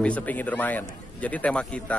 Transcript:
Seping Idermaen. Jadi tema kita